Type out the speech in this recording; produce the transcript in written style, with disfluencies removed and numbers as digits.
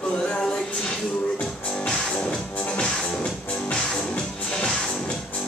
But I like to do it.